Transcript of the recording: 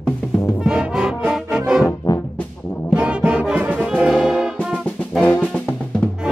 (no speech)